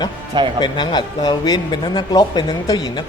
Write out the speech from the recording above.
นะ ใช่ครับ เป็นทั้งอัศวิน เป็นทั้งนักรบ เป็นทั้งเจ้าหญิงนัก